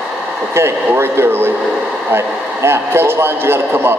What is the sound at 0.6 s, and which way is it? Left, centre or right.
A man's voice, right.